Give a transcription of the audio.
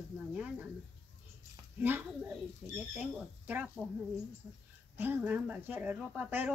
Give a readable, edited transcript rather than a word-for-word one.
Mañana, no, me dice, yo tengo trapos, me dice, tengo gran balsera de ropa, pero.